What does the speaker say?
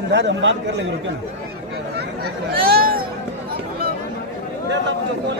हम बात कर लेंगे, रुकिए ना।